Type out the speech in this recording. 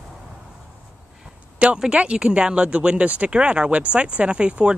Don't forget, you can download the window sticker at our website, santafeford.